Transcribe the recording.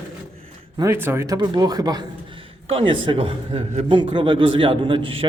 No i co? I to by było chyba koniec tego bunkrowego zwiadu na dzisiaj.